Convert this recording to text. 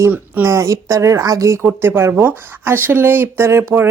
ইফতারের আগেই করতে পারবো। আসলে ইফতারের পরে।